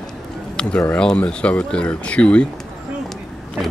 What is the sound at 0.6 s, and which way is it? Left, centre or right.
Speech, centre.